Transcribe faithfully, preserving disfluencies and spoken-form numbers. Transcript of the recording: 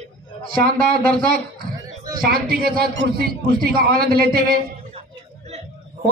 शानदार दर्शक शांति के साथ कुर्सी कुश्ती का आनंद लेते हुए।